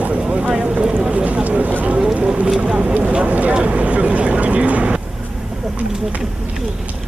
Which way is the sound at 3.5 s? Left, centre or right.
Right.